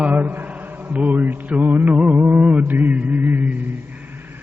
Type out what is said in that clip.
বইত নদী।